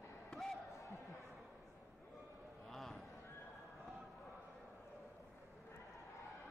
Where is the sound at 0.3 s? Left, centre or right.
Centre.